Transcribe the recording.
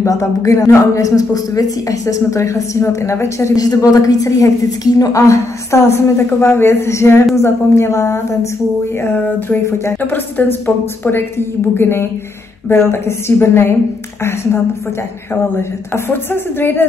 Byla ta bugina. No a měli jsme spoustu věcí a chtěli jsme to rychle stihnout i na večer, takže to bylo takový celý hektický. No a stala se mi taková věc, že jsem zapomněla ten svůj druhý foťák. No prostě ten spodek té buginy byl taky stříbrný a já jsem tam ten foťák nechala ležet. A furt jsem si druhý den